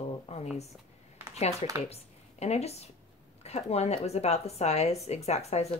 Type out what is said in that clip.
On these transfer tapes. And I just cut one that was about the size, exact size of